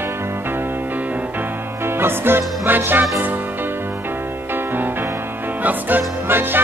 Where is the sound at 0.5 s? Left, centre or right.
Right.